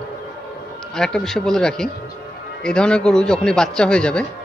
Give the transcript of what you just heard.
আর একটা বিষয় বলে রাখি, এই ধরনের গরু যখনই বাচ্চা হয়ে যাবে।